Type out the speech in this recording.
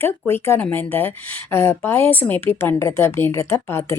குயிக்காக நம்ம இந்த பாயாசம் எப்படி பண்ணுறது அப்படின்றத பார்த்துடலாம்.